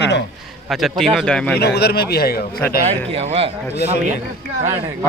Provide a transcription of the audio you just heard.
अच्छा, तीनों डायमंड है। उधर में भी है। अच्छा।